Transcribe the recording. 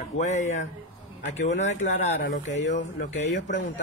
Huellas, a que uno declarara lo que ellos preguntaban.